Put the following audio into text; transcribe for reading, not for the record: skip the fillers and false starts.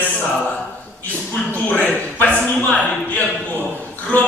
Сало. Из культуры поснимали пенку, кроме.